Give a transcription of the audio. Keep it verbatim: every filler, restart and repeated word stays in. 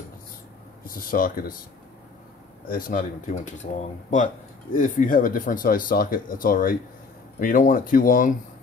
It's, it's a socket. It's, it's not even two inches long. But if you have a different size socket, that's all right. I mean, you don't want it too long.